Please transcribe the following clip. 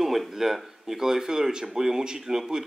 Для Николая Федоровича более мучительную пытку.